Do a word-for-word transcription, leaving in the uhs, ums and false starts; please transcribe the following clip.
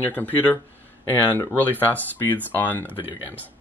Your computer and really fast speeds on video games.